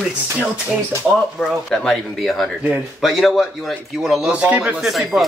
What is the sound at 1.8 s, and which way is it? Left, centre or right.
A man's voice, centre.